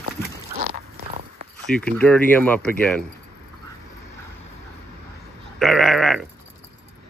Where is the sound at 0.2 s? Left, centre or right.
Centre.